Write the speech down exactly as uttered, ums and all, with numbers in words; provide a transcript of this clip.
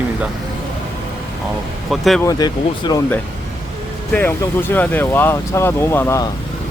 입니다. 어, 겉에 보면 되게 고급스러운데 그때 엄청 조심해야 돼요. 와, 차가 너무 많아.